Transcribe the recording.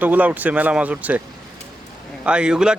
কতগুলা উঠছে, মেলা মাছ উঠছে। আর এগুলা।